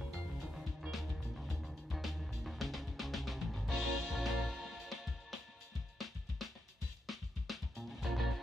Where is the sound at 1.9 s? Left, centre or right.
Centre.